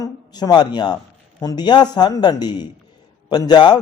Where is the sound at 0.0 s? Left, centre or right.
Centre.